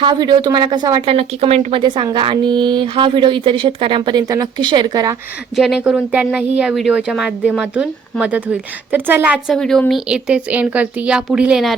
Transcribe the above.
हा व्हिडिओ तुम्हाला कसा वाटला नक्की कमेंटमध्ये सांगा आणि हा व्हिडिओ इतर शेतकऱ्यांपर्यंत नक्की शेअर करा, जेणेकरून त्यांनाही या व्हिडिओच्या माध्यमातून मदत होईल. तर चला, आजचा व्हिडिओ मी येथेच एंड करते. या पुढील येणार.